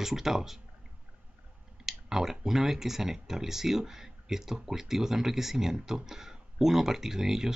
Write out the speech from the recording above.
Resultados. Ahora, una vez que se han establecido estos cultivos de enriquecimiento, uno a partir de ellos.